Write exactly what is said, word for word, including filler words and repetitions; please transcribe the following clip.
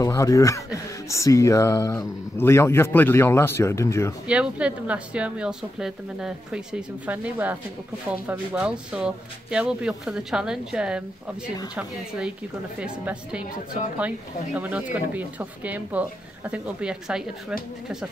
How do you see uh, Lyon? You have played Lyon last year, didn't you? Yeah, we played them last year and we also played them in a pre-season friendly where I think we performed very well. So yeah, we'll be up for the challenge. Um, obviously in the Champions League you're going to face the best teams at some point, and we know it's going to be a tough game, but I think we'll be excited for it because I